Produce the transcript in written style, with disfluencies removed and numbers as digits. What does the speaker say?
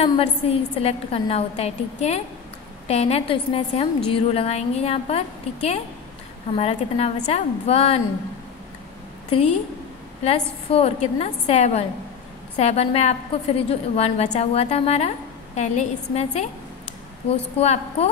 Number से ही select करना होता है, ठीक है। 10 है तो इसमें से हम 0 लगाएंगे यहाँ पर, ठीक है। हमारा कितना बचा 1, 3 प्लस 4 कितना 7, 7 में आपको फिर जो 1 बचा हुआ था हमारा पहले इसमें से वो उसको आपको।